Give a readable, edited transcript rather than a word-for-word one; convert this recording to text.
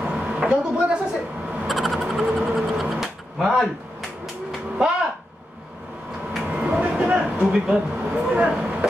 Gago ba nasa si... Mahal! Pa! Tubig ba?